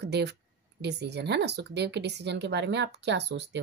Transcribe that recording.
Decision, है ना, सुखदेव के डिसीजन के बारे में आप क्या सोचते हो?